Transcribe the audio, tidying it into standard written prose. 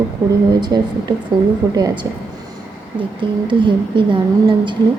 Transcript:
কুড়ি হয়েছে আর একটা ফুলও ফুটে আছে। দেখতে কিন্তু হেব্বি দারুণ লাগছিল।